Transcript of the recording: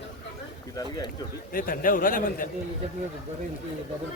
ते थंड्या उराले पण.